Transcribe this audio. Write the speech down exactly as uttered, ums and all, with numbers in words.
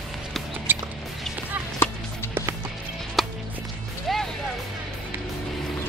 There we go.